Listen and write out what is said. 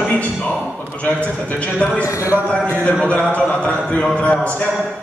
Byť, no, akože ak chcete. Takže televízna debata, kde je jeden moderátor a traja hostia.